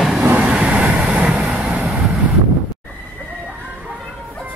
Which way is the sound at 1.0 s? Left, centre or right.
Centre.